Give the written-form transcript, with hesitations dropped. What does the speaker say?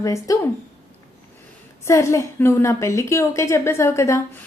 వేస్తూ, సర్లే నువ్వు నా పెళ్ళికి ఓకే చెప్పేశావు కదా.